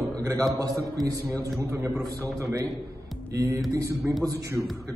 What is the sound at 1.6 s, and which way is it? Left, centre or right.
Speech, right.